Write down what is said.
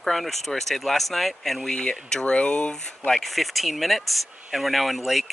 Which is where I stayed last night, and we drove like 15 minutes, and we're now in Lake